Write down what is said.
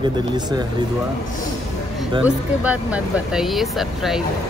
दिल्ली से हरिद्वार। उसके बाद मत बताइए, सरप्राइज है।